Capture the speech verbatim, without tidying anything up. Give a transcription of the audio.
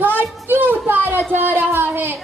घाट क्यों उतारा जा रहा है?